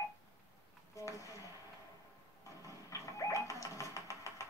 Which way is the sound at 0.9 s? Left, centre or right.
Left.